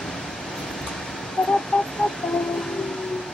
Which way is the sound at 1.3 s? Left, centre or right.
Centre.